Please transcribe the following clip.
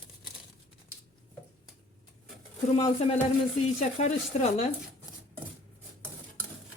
Kuru malzemelerimizi iyice karıştıralım.